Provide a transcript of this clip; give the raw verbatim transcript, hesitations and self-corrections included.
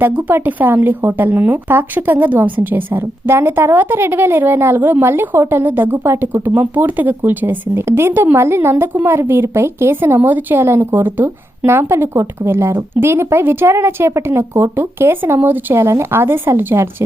Daggubati family హోటల్ను పాక్షికంగా ధ్వంసం చేశారు. దాని తర్వాత రెండు వేల ఇరవై నాలుగులో మళ్లీ హోటల్ను దగ్గుపాటి కుటుంబం పూర్తిగా కూల్చివేసింది. దీంతో మళ్లీ నందకుమార్ వీరిపై కేసు నమోదు చేయాలని కోరుతూ నాంపల్లి కోర్టుకు వెళ్లారు. దీనిపై విచారణ చేపట్టిన కోర్టు కేసు నమోదు చేయాలని ఆదేశాలు జారీ చేసింది.